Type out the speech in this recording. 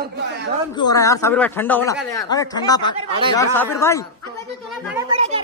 गर्म क्यों हो रहा है यार साबिर भाई, ठंडा होना। अरे ठंडा यार साबिर भाई। बड़े बड़े।